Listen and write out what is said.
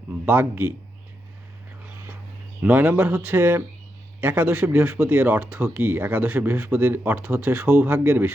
বাগ্যী। 9 নম্বর হচ্ছে একাদশে বৃহস্পতি এর অর্থ কি? একাদশে বৃহস্পতির অর্থ হচ্ছে সৌভাগ্যের বিষয়।